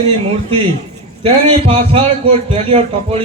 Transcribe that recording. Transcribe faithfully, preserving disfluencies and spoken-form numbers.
મૂર્તિ, તેની પાછળ કોઈ ટેલિયો ટપોળી.